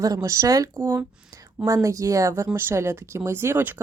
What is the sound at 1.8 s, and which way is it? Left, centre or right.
Speech, right.